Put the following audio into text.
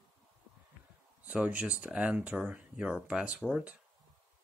So just enter your password.